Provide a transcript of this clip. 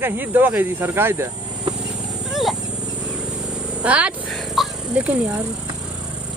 ही दवा कही दी सरकार दे। आज लेकिन यार।